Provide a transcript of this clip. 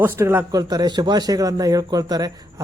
ಪೋಸ್ಟ್ಗಳು ಹಾಕ್ಕೊಳ್ತಾರೆ, ಶುಭಾಶಯಗಳನ್ನು ಹೇಳ್ಕೊಳ್ತಾರೆ.